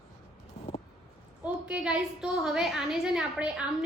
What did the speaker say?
Okay guys, તો હવે આને છે ને આપણે આમ.